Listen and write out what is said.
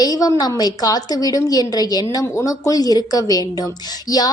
தெய்வம் நம்மை காத்துவிடும் என்ற எண்ணம் உனக்குள் இருக்க வேண்டும்.